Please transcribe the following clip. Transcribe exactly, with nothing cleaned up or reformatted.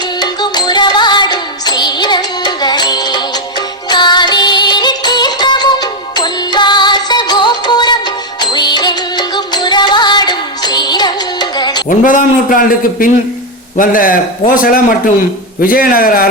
எங்கும் உறவாடும் ஸ்ரீரங்கனே. காவேரி தீர்த்தமும் பொன்வாச கோபுரம் உயிரெங்கும் உறவாடும் ஸ்ரீரங்கனே. ஒன்பதாம் நூற்றாண்டுக்கு பின் வந்த போசள மற்றும் விஜயநகர.